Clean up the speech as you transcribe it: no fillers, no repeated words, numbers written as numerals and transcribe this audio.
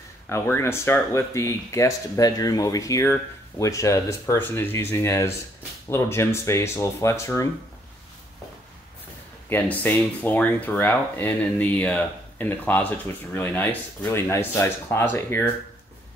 We're going to start with the guest bedroom over here, which this person is using as a little gym space, a little flex room. Again, same flooring throughout and in the closets, which is really nice. Really nice sized closet here.